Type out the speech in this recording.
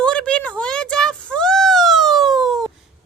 দূরবীন হয়ে যা ফু।